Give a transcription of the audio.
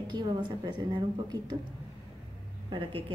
Aquí vamos a presionar un poquito para que quede.